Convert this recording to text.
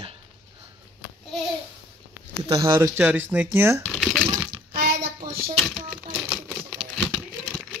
Kita harus cari snacknya. Kayak ada potion atau apa itu bisa kayak.